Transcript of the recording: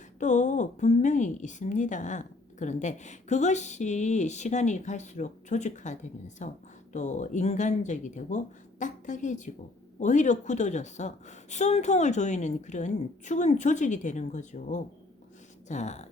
또 분명히 있습니다. 그런데 그것이 시간이 갈수록 조직화되면서 또 인간적이 되고 딱딱해지고 오히려 굳어져서 숨통을 조이는 그런 죽은 조직이 되는 거죠. 자,